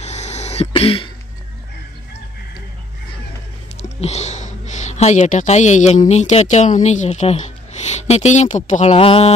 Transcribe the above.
Hai giờ cho cái gì dành này cho này rồi này tí những phục bộ là.